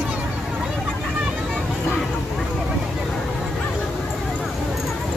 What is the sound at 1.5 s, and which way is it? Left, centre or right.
Vehicle, centre.